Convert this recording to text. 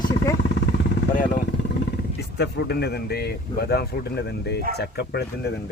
പറയാലോ, പിസ്ത ഫ്രൂട്ടിന്റെ ഇതുണ്ട്, ബദാം ഫ്രൂട്ടിന്റെ ഇതുണ്ട്, ചക്കപ്പഴത്തിന്റെ ഇതുണ്ട്.